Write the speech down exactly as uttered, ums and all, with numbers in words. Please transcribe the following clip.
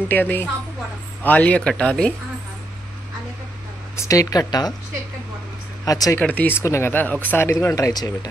ఏంటి అది? Top bottom. Alia కట్టా అది? కాదు, ఆలియా కట్ తర్వాత. స్ట్రేట్ కట్టా? Straight cut bottom వస్తుంది. అచ్చా, ఇక్కడ తీసుకున్నా కదా, ఒకసారి ఇది కూడా ట్రై చేయబెట్ట.